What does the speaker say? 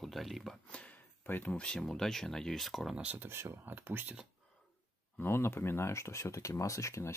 Куда-либо. Поэтому всем удачи, надеюсь, скоро нас это все отпустит. Но напоминаю, что все-таки масочки носить.